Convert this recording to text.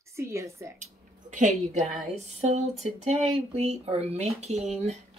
See you in a sec. Okay, you guys, so today we are making